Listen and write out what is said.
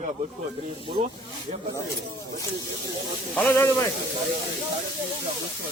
230 બોલો. હાલો દાદુભાઈ.